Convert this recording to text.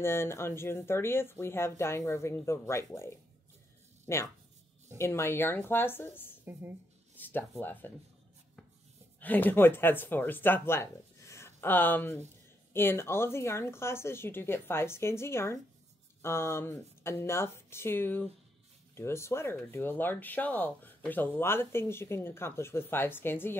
Then on June 30th, we have Dyeing Roving the Right Way. Now, in my yarn classes, stop laughing. I know what that's for. Stop laughing. In all of the yarn classes, you do get 5 skeins of yarn. Enough to do a sweater, do a large shawl. There's a lot of things you can accomplish with 5 skeins of yarn.